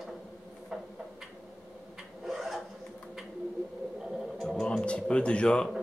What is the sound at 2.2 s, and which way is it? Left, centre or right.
Filing, centre.